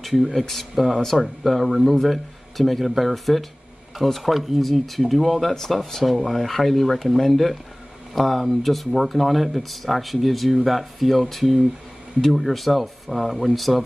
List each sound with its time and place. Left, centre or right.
0.0 s speech: centre